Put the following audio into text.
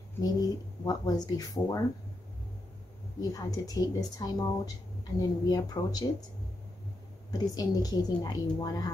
Maybe what was before, you've had to take this time out and then reapproach it. But it's indicating that you want to have